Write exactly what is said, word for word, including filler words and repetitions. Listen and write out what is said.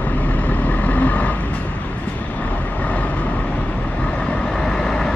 (no speech)